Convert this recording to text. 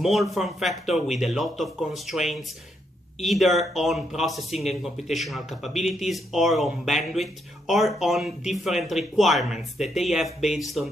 Small form factor with a lot of constraints, either on processing and computational capabilities or on bandwidth or on different requirements that they have based on.